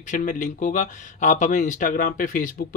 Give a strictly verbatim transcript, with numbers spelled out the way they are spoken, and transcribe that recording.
में लिंक होगा, आप हमें इंस्टाग्राम पे, फेसबुक पे।